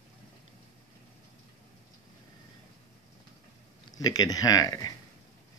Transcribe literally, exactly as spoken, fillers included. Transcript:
Look at her.